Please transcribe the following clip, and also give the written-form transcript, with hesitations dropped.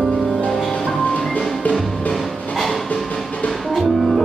(no speech)